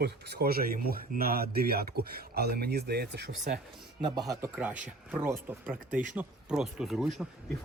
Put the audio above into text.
Схожа йому на дев'ятку, але мені здається, що все набагато краще. Просто практично, просто зручно і.